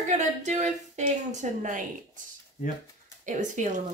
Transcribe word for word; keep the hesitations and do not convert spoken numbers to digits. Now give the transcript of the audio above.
We're gonna do a thing tonight. Yep. It was feeling a